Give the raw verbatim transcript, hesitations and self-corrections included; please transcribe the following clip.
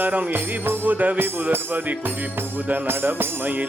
எரி புகுத விபுதர்பதி குடி புகுத நடவு மயில்.